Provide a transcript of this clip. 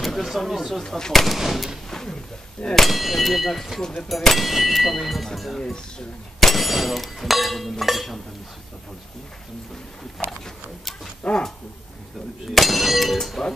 To są Mistrzostwa Polski. Nie, jak jednak kurde prawie samej nocy to nie jest strzelanie. Za rok to będą 10. Mistrzostwa Polski. To A! I wtedy przyjeżdża.